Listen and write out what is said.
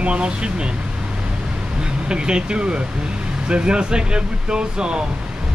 Moins dans le sud, mais malgré tout, ça faisait un sacré bout de temps sans.